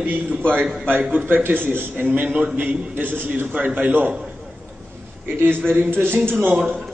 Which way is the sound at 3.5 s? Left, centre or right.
Right.